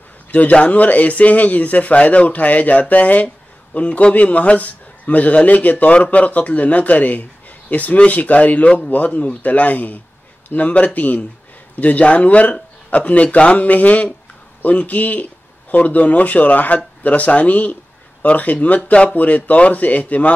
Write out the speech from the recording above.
जो जानवर ऐसे हैं जिनसे फ़ायदा उठाया जाता है उनको भी महज़ मशगले के तौर पर कत्ल न करे। इसमें शिकारी लोग बहुत मुब्तला हैं। नंबर 3, जो जानवर अपने काम में हैं उनकी खुर्दोनोश और राहत रसानी और ख़िदमत का पूरे तौर से एहतमाम।